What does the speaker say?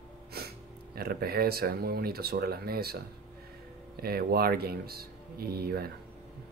RPG se ven muy bonitos sobre las mesas. Wargames y bueno.